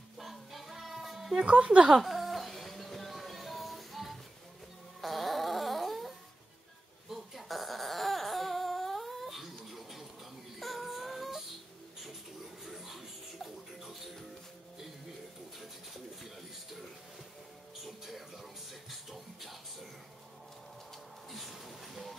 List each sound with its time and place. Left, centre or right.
0.2 s music: centre
1.4 s speech: right
1.9 s music: centre
5.0 s a sound: centre
10.6 s music: centre
12.6 s music: centre
15.6 s pigeon: centre
17.8 s music: centre
21.3 s music: centre